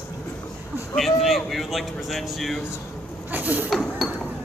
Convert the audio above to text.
Anthony, we would like to present you.